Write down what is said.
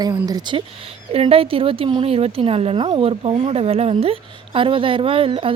வந்துருச்சு. 2023-24லலாம் ஒரு பவுனோட விலை வந்து 60,000 ரூபா.